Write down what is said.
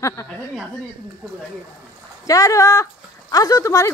ऐसे नहीं, ऐसे नहीं, तुम नीचे बुलाएंगे। चारो, आजो तुम्हारी।